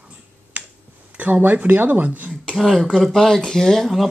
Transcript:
Can't wait for the other ones. Okay, I've got a bag here and I've